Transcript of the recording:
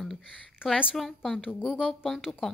classroom.google.com.